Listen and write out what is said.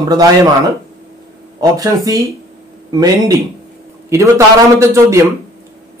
സമ്പ്രദായമാണ്. Option C mending. 26-ാമത്തെ ചോദ്യം.